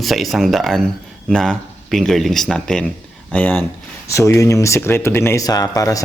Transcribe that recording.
Sa 100 na fingerlings natin. Ayan. So yun yung sekreto din na isa para sa